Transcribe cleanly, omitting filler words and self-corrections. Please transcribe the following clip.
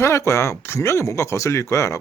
불편할 거야. 분명히 뭔가 거슬릴 거야. 라고.